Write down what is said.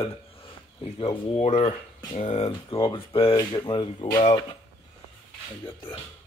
He's got water and garbage bag getting ready to go out. I got the